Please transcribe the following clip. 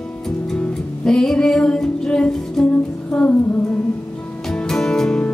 Maybe we're drifting apart.